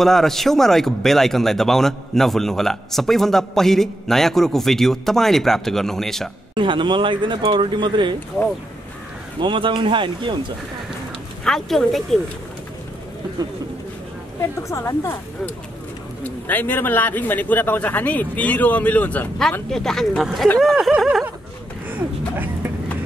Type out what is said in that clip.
र छेउमा रहेको बेल आइकनलाई दबाउन नभुल्नुहोला। सबैभन्दा पहिले नयाँ कुरोको भिडियो तपाईले प्राप्त गर्नुहुनेछ। खान मन लाग्दैन, पाउरोटी मात्रै है। मोमो चाउमिन खायो भने के हुन्छ? के हुन्छ के हुन्छ? पेट दुख्छ होला नि त। दाइ मेरोमा लाफिङ भन्ने कुरा पाउँछ खाने, पिरो अमिलो हुन्छ। त्यो त खानु।